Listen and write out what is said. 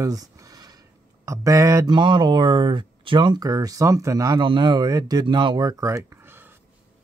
Was a bad model or junk or something. I don't know. It did not work right.